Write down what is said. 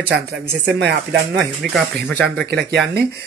චන්ද්‍ර. විශේෂයෙන්ම අපි දන්නවා හිරුනිකා ප්‍රේමචන්ද්‍ර කියලා කියන්නේ.